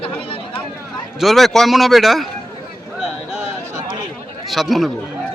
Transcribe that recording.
জোর ভাই, কয় মন হবে এটা? 7 মন হবে।